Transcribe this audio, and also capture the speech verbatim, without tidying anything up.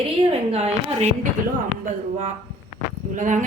பெரிய வெங்காயம் ரெண்டு கிலோ ஐம்பது ரூபா. இவ்வளோதாங்க.